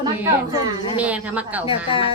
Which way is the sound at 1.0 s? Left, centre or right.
Centre.